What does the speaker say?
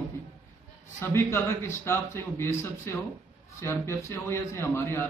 सभी कलर के स्टाफ, चाहे वो बीएसएफ से हो, सीआरपीएफ से हो या चाहे हमारी।